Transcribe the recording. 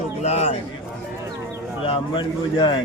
શુક્લાય બ્રાહ્મણ પૂજન.